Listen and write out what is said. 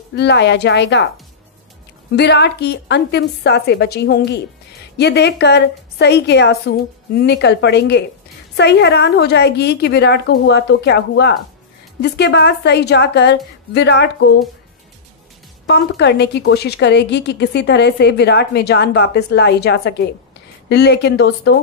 लाया जाएगा। विराट की अंतिम सांसें बची होंगी। ये देखकर सई के आंसू निकल पड़ेंगे। सई हैरान हो जाएगी कि विराट को हुआ तो क्या हुआ। जिसके बाद सई जाकर विराट को पंप करने की कोशिश करेगी कि किसी तरह से विराट में जान वापस लाई जा सके। लेकिन दोस्तों,